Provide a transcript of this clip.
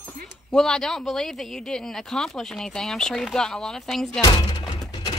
Well, I don't believe that you didn't accomplish anything. I'm sure you've gotten a lot of things done.